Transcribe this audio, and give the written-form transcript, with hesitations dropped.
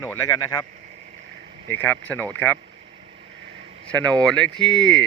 นดแล้วกันนะครับ นี่ครับโฉนดครับ โฉนดเลขที่